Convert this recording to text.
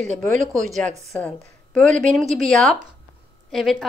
Böyle koyacaksın. Böyle benim gibi yap. Evet.